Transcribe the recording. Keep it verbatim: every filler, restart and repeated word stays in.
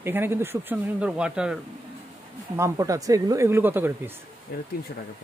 এখানে কিন্তু খুব সুন্দর সুন্দর ওয়াটার মামপট আছে। এগুলো এগুলো কত করে পিস? এটা তিনশো টাকা।